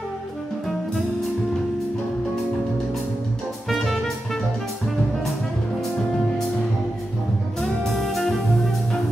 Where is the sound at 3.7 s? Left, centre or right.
Centre.